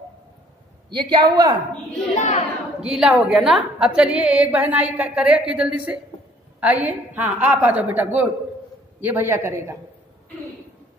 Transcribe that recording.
ये क्या हुआ? गीला हो गया ना। अब चलिए एक बहन आई करे कि जल्दी से आइए। हाँ आप आ जाओ बेटा, गुड, ये भैया करेगा।